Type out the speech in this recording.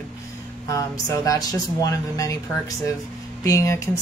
So that's just one of the many perks of being a